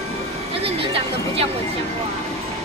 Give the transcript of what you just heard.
但是你长得不像文香花。